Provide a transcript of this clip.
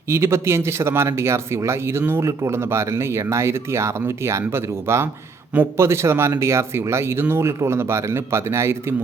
25% DRC ഉള്ള 200 litre കൊള്ളുന്ന ബാരലിന് 8650 രൂപ. 30% DRC ഉള്ള 200 ലിറ്റർ കൊള്ളുന്ന ബാരലിന് 10,000.